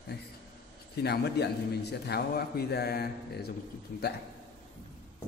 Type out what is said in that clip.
Đây. Khi nào mất điện thì mình sẽ tháo ắc quy ra để dùng tạm.